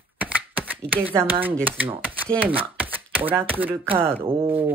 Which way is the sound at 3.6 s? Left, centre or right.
Centre.